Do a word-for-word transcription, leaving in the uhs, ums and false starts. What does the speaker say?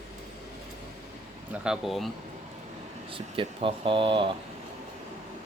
นะครับผม สิบเจ็ดพค.